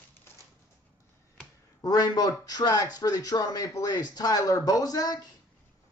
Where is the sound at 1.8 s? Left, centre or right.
Left.